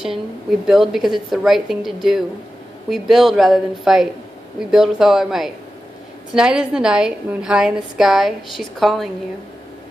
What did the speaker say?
We build because it's the right thing to do. We build rather than fight. We build with all our might. Tonight is the night, moon high in the sky, she's calling you.